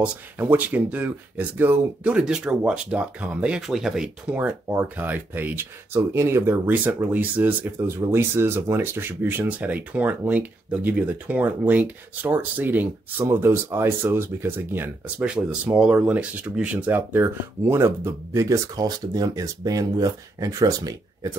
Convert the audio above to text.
And what you can do is go to distrowatch.com. They actually have a torrent archive page. So any of their recent releases, if those releases of Linux distributions had a torrent link, they'll give you the torrent link. Start seeding some of those ISOs because, again, especially the smaller Linux distributions out there, one of the biggest cost of them is bandwidth. And trust me, it's a